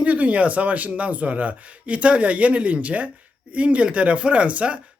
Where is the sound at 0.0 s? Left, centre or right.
Right.